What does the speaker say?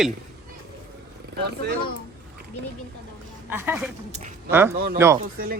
Binibenta daw yan. Huh? No.